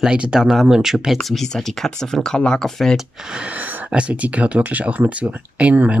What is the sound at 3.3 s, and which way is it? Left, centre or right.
Speech, right.